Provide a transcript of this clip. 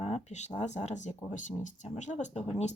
Пішла зараз з якогось місця. Можливо, з того місця.